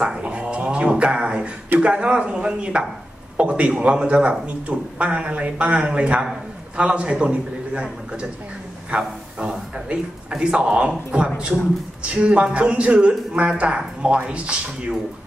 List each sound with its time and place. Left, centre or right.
0.0 s speech: right
8.9 s speech: right